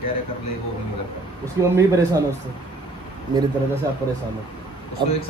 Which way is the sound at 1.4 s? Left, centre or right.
Centre.